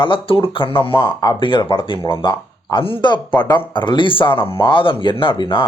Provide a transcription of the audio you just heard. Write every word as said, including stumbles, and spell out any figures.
களத்தூர் கண்ணம்மா அப்படிங்கிற படத்தின் மூலம்தான். அந்த படம் ரிலீஸ் ஆன மாதம் என்ன அப்படின்னா